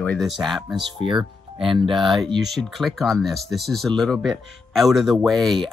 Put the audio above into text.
Enjoy this atmosphere, and you should click on this. This is a little bit out of the way.